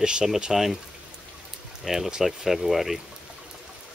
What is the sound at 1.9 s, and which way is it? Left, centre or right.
Speech, centre.